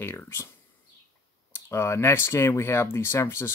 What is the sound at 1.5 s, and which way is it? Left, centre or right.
Speech, left.